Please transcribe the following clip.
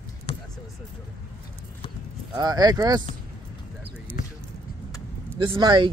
Hey, Chris. Is that for YouTube? This is my